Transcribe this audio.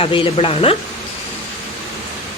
Available ആണ്.